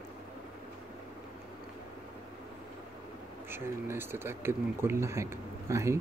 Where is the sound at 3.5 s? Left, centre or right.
Centre.